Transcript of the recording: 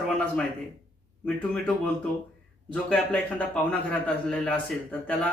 सर्वांनाच माहिती आहे, मिठू मिठू बोलतो. जो काही आपला एखादा पाहुणा घरात असलेला असेल तर त्याला.